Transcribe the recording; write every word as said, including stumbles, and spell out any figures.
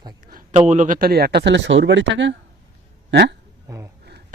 থাকে। তা ও লোকের তাহলে একটা ছেলে শহর বাড়ি থাকে? হ্যাঁ। হ্যাঁ।